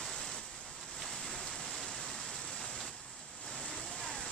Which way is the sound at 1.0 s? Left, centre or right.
Centre.